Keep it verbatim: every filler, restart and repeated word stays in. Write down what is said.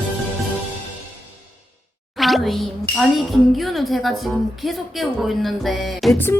사 위. 아니, 김기훈을 제가 지금 계속 깨우고 있는데 내 침.